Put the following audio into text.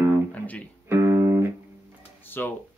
and G. So